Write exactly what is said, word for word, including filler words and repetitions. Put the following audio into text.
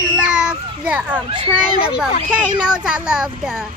Love the um, train, the volcanoes. I love the